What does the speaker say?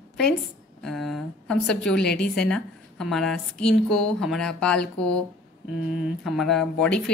Friends, हम सब जो लेडीज़ है ना, हमारा स्किन को, हमारा बाल को, हमारा बॉडी।